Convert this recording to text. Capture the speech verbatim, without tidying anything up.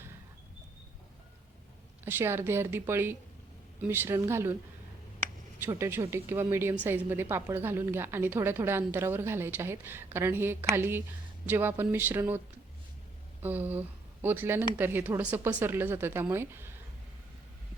अशी अर्धी अर्धी पळी मिश्रण घालून छोटे छोटे किंवा मीडियम साईजमध्ये पापड घालून घ्या आणि थोड्या थोड्या अंतरावर घालायचे आहेत, कारण हे खाली जेव्हा आपण मिश्रण ओत ओतल्यानंतर हे थोडंसं पसरलं जातं, त्यामुळे.